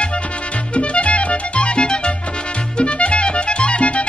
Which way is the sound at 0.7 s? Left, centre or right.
Left.